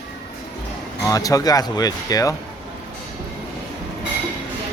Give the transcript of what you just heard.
저기 가서 보여줄게요.